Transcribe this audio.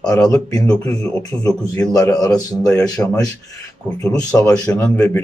Aralık 1939 yılları arasında yaşamış, Kurtuluş Savaşı'nın ve